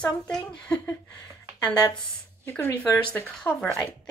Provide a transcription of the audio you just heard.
Something. And that's, you can reverse the cover, I